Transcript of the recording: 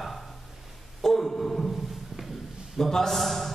Unë më pas.